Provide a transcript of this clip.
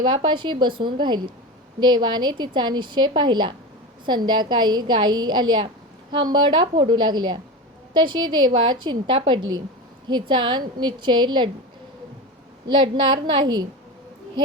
देवापाशी बसून राहिली. देवाने तिचा निश्चय पाहिला. संध्याकाळी गायी आल्या, हंबरडा फोडू लागल्या. तशी देवास चिंता पडली. हिचा निश्चय लढणार नाही.